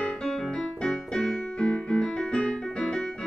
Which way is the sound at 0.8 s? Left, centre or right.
Centre.